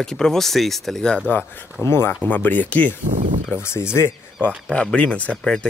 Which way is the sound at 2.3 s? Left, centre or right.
Left.